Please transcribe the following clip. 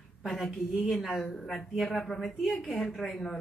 para que lleguen a la tierra prometida, que es el reino de